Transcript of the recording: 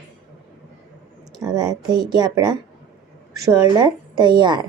હવે આ થઈ ગયા આપણા શોલ્ડર તૈયાર.